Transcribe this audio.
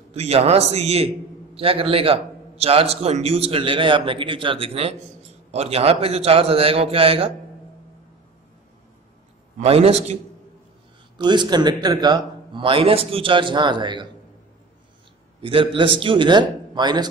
तो यहां से ये क्या कर लेगा, चार्ज को इंड्यूस कर लेगा। यहाँ आप नेगेटिव चार्ज देख रहे हैं, और यहाँ पे जो चार्ज आ जाएगा वो क्या आएगा, माइनस क्यू। तो इस कंडक्टर का minus Q charge यहां आ जाएगा, इधर प्लस क्यू इधर माइनस।